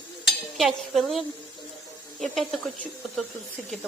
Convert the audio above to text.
5 хвилин. І опять тако ото тут скільки.